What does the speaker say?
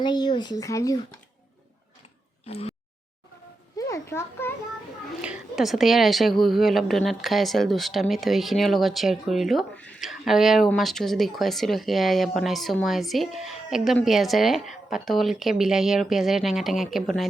লাগি গৈছিল, খাই দিওঁ। তাৰপিছতে ইয়াৰ আইচাই শুই শুই অলপ ডোনাট খাই আছিল, দুষ্টামি, তো এইখিনিও লগত শ্বেয়াৰ কৰিলোঁ। আৰু ইয়াৰ ৰৌ মাছটো যে দেখুৱাইছিলোঁ, সেয়া বনাইছোঁ মই আজি একদম পিঁয়াজেৰে পাতলকৈ, বিলাহী আৰু পিঁয়াজেৰে টেঙা টেঙাকৈ বনাই।